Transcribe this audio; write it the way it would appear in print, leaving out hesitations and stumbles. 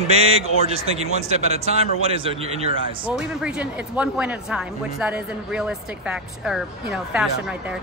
Big or just thinking one step at a time, or what is it in your eyes? Well, we've been preaching it's 1 point at a time, which that is in realistic fact or fashion right there.